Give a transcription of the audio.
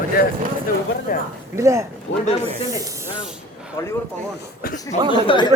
ഉണ്ടില്ലേ?